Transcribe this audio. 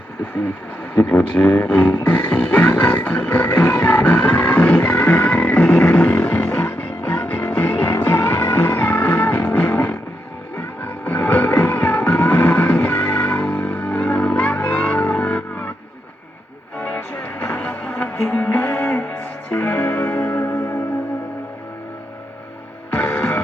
Be next to you.